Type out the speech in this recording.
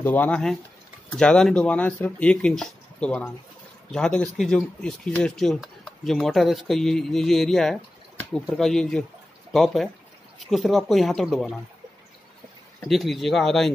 डुबाना है, ज़्यादा नहीं डुबाना है, सिर्फ 1 इंच डुबाना है। जहाँ तक इसकी जो मोटर है, इसका ये जो एरिया है ऊपर का, ये जो टॉप है, इसको सिर्फ आपको यहाँ तक डुबाना है। देख लीजिएगा, आधा इंच।